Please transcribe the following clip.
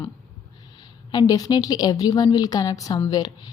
And definitely everyone will connect somewhere.